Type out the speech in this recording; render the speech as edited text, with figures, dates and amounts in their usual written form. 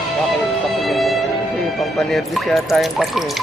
Bakit kape yun? Kasi pang panervyos yata yung kape.